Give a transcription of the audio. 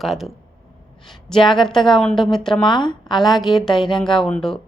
కాదు. జాగ్రత్తగా ఉండు మిత్రమా, అలాగే ధైర్యంగా ఉండు.